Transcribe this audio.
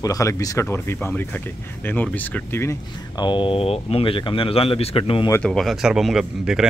خلک بیسکټ ورکوي په امریکا کې، د نور بیسکټ دی ویني، او مونږ چې کوم دی نو ځان له بیسکټ نه مو ته اکثر به مونږ بیکرۍ.